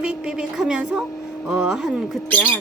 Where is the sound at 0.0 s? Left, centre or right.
Centre.